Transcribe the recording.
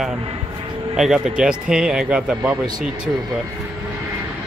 I got the gas tank, I got the bubble seat too, but.